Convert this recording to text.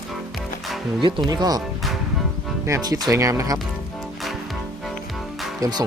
หูยึดตรงนี้ก็ แนบชิดสวยงามนะครับ เตรียมส่ง